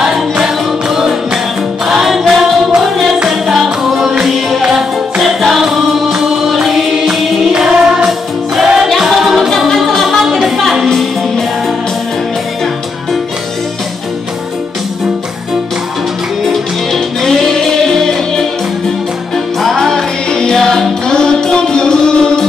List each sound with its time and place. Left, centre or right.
0.0 s music: centre
1.9 s a capella: centre
3.3 s music: centre
16.4 s music: centre
19.8 s music: centre